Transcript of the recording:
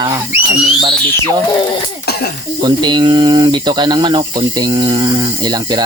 Aming barbecue. Kunting bitoka ng manok, kunting ilang pira.